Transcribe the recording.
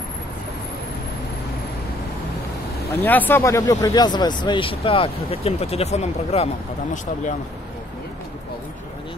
Не особо люблю привязывать свои счета к каким-то телефонным программам, потому что, блин,